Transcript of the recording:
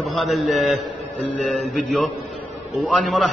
بهذا الفيديو، وأنا ما راح.